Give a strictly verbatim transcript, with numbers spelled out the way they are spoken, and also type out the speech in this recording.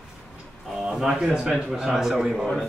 Uh, I'm not gonna spend too much time looking for it.